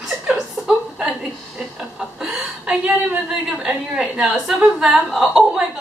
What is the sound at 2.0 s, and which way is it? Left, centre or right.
Chuckle, centre.